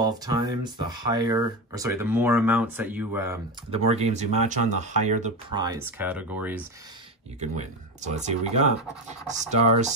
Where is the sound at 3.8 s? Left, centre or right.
Centre.